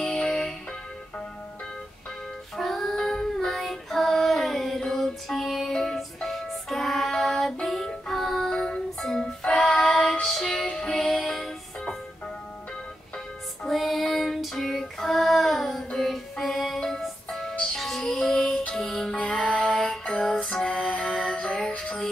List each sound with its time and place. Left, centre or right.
0.1 s music: centre
2.5 s child singing: centre
5.7 s music: centre
13.7 s child singing: centre
16.0 s music: centre
19.2 s music: left
19.7 s music: centre